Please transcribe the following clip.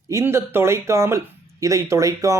இந்த தொலைக்காமல், இதை தொலைக்காமல்.